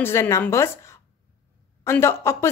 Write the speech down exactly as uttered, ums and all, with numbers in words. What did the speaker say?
The numbers on the opposite.